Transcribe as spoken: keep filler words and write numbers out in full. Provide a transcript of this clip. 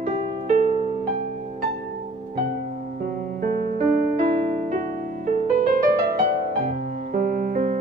(no speech)